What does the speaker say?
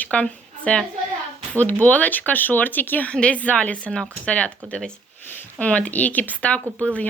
Це футболочка, шортики, десь в залі, синок, зарядку дивись. От, і кіпста купили.